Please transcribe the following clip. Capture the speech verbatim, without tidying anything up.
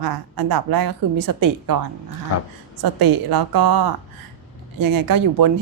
ค่ะอันดับแรกก็คือมีสติก่อนนะคะ ครับ สติแล้วก็ ยังไงก็อยู่บน